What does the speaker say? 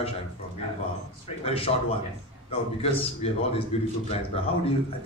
From Meanwhile, very short one. Yes. No, because we have all these beautiful brands, but how do you, I